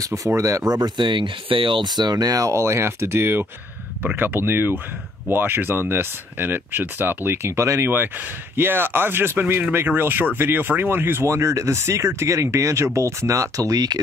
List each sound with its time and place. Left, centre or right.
0.0 s speech: right
1.0 s speech: right
2.5 s speech: right
8.5 s speech: right